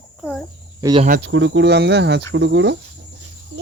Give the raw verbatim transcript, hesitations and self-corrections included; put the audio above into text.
এই যে হাঁচ কুড়ু কুড়ু আনদে, হাঁচ কুড়ু কুড়ু।